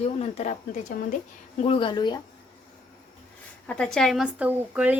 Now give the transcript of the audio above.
घेऊ, नंतर आपण त्याच्यामध्ये गूळ घालूया. आता चाय मस्त उकळली.